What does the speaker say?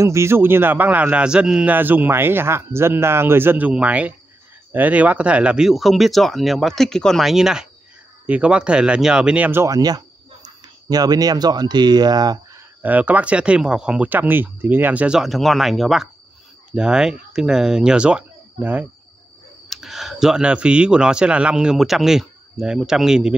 Nhưng ví dụ như là bác nào là dân dùng máy chẳng hạn, người dân dùng máy. Đấy, thì bác có thể là ví dụ không biết dọn nhưng bác thích cái con máy như này thì các bác thể là nhờ bên em dọn nhá. Nhờ bên em dọn thì các bác sẽ thêm khoảng 100.000 thì bên em sẽ dọn cho ngon lành cho bác. Đấy, tức là nhờ dọn. Đấy. Dọn là phí của nó sẽ là 100.000. Đấy, 100.000 thì bên